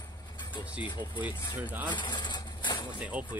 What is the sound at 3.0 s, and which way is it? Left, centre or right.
Speech, right.